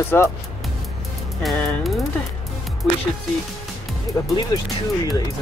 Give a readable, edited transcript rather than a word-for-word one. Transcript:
This up, and we should see, I believe there's two relays.